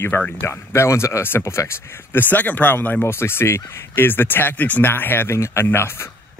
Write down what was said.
You've already done. That one's a simple fix. The second problem that I mostly see is the tactics not having enough